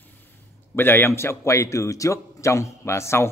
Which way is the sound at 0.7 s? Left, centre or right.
Left.